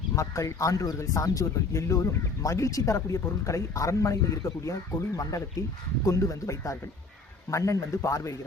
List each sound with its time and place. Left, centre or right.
0.2 s speech: left